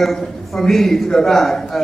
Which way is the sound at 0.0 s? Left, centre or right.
Centre.